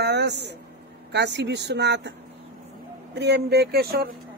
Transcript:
Banaras, Kashi Vishwanath, Trimbakeshwar.